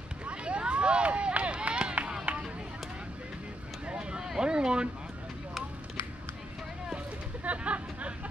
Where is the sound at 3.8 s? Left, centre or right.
Right.